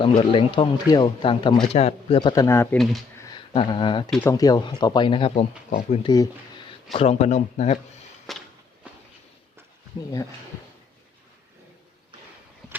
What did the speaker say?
สำรวจแหล่งท่องเที่ยวทางธรรมชาติเพื่อพัฒนาเป็น ที่ท่องเที่ยวต่อไปนะครับผมของพื้นที่ คลองพนมนะครับ นี่ฮะ